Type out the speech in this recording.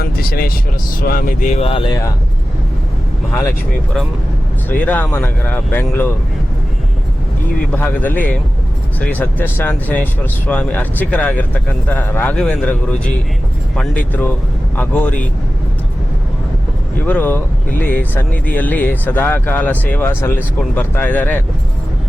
ಶನೇಶ್ವರ ಸ್ವಾಮಿ ದೇವಾಲಯ, ಮಹಾಲಕ್ಷ್ಮೀಪುರಂ, ಶ್ರೀರಾಮನಗರ, ಬೆಂಗಳೂರು. ಈ ವಿಭಾಗದಲ್ಲಿ ಶ್ರೀ ಸತ್ಯಶಾಂತಿ ಶನೇಶ್ವರ ಸ್ವಾಮಿ ಅರ್ಚಕರಾಗಿರ್ತಕ್ಕಂಥ ರಾಘವೇಂದ್ರ ಗುರೂಜಿ, ಪಂಡಿತರು, ಅಗೋರಿ ಇವರು ಇಲ್ಲಿ ಸನ್ನಿಧಿಯಲ್ಲಿ ಸದಾಕಾಲ ಸೇವಾ ಸಲ್ಲಿಸ್ಕೊಂಡು ಬರ್ತಾ ಇದ್ದಾರೆ.